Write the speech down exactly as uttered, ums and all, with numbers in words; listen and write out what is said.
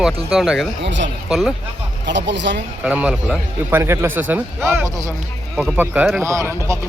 హోటల్తో ఉండే కదా? అవును స్వామి. పళ్ళు? కడపలు స్వామి. కడమలపల. ఈ పనికెట్లు వస్తాయి స్వామి? పోతా స్వామి. ఒక పక్క, రెండు పక్కల? రెండు పక్కలు.